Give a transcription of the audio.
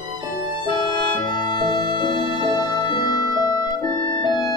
(no speech)